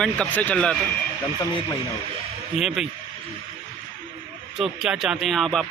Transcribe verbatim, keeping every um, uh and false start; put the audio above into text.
कब से चल रहा था? लमसम एक महीना हो गया। यहीं पे ही। तो क्या चाहते हैं आप? आप?